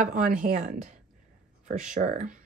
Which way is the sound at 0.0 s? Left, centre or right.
Right.